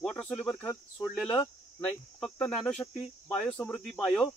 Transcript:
Water soluble खत सोडलेलं नाही, फक्त नॅनोशक्ती, बायो समृद्धी, बायो.